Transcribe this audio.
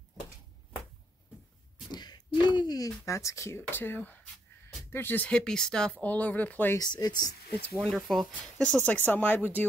Yee, that's cute too. There's just hippie stuff all over the place. It's wonderful. This looks like something I would do.